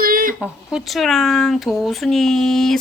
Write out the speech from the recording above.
후추랑 도순이.